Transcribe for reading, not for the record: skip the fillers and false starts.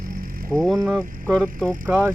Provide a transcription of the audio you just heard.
कोण करतो का?